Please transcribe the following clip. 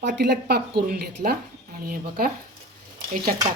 पातेल्यात पाक करून घेतला आणि हे बघा, याच्यात टाक.